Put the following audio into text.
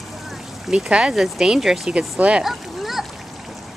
Because it's dangerous, you could slip. Oh, look.